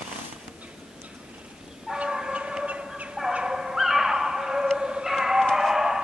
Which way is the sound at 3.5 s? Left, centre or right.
Centre.